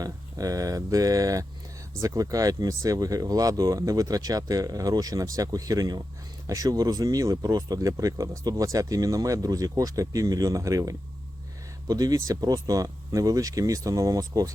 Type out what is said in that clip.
Де закликають місцеву владу не витрачати гроші на всяку херню. А щоб ви розуміли, просто для прикладу, 120-й міномет, друзі, коштує півмільйона гривень. Подивіться просто невеличке місто Новомосковськ.